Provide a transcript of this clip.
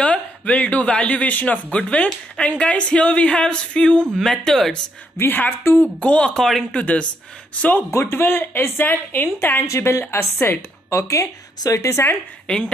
Here we'll do valuation of goodwill, and guys, here we have few methods. We have to go according to this. So goodwill is an intangible asset. Okay, so it is an intangible.